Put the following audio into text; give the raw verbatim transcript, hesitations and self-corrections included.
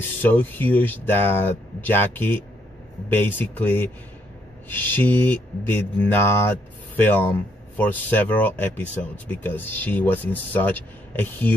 So huge that Jackie basically she did not film for several episodes because she was in such a huge.